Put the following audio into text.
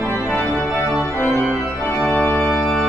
(no speech)